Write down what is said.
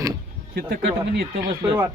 इथं कटमनी इथं बसलं.